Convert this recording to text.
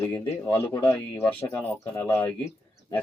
జరిగింది. వాళ్ళు కూడా ఈ వర్షాకాలం ఒక్క నెల ఆగి.